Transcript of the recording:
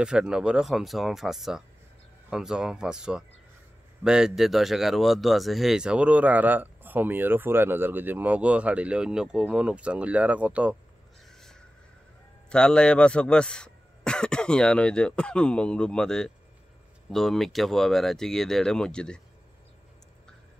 Fet no bóre, hom se hom fañssúa. Hom se hom fañssúa. Bec de 10-11 uwá dó asé, hé hísabor uore añára homiyóre furai no zar goi de. Mogó haçile oinno koumó nuksan goille añára hoto. Te Allaye basok bas. Yián óilde Mongdur mazé dói mikká fua beraité giyé de eçé moijjé de.